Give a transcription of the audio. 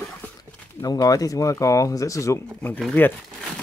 Đóng gói thì chúng ta có hướng dẫn sử dụng bằng tiếng Việt.